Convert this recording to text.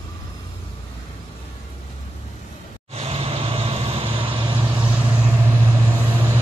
(no speech)